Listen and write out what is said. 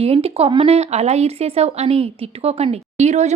ఏంటి కొమ్మనే అలా ఇరిసేసావు అని తిట్టుకోకండి. ఈరోజు.